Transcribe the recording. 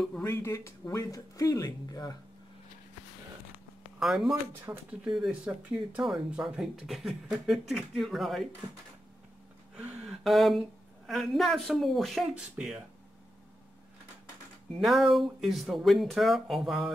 Read it with feeling. I might have to do this a few times, I think, to get it right. Now some more Shakespeare. Now is the winter of our